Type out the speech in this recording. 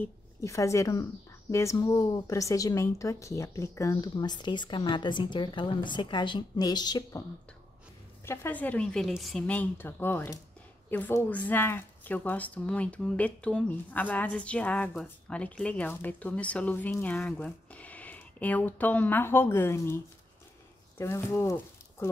E fazer o mesmo procedimento aqui, aplicando umas 3 camadas, intercalando a secagem neste ponto. Para fazer o envelhecimento agora, eu vou usar, que eu gosto muito, um betume à base de água. Olha que legal, betume solúvel em água. É o tom mahogany. Então, eu vou